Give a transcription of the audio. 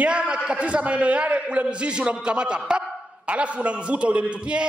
Mnyama akikatiza maeneo yale, ule mzizi unamkamata pap, alafu unamvuta ule mtu pia.